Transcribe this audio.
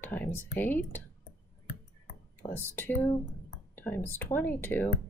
times 8 plus 2 times 22.